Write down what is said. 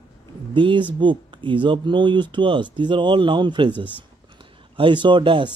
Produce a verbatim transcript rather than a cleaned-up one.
This book is of no use to us. These are all noun phrases. I saw dash.